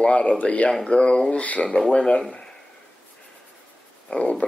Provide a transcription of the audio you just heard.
A lot of the young girls and the women, a little bit.